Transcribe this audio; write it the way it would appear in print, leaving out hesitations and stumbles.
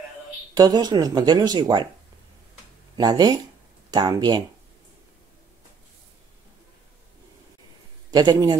Todos los modelos igual. La D también. Ya he terminado.